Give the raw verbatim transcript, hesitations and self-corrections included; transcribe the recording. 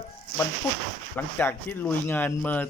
วันพุธหลังจากที่ลุยงานมา